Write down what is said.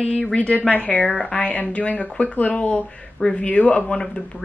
Redid my hair. I am doing a quick little review of one of the